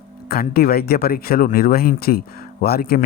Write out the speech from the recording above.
కంటి వైద్య పరీక్షలు నిర్వహించి వారికి.